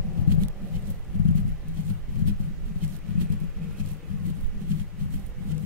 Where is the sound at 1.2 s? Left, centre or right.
Left.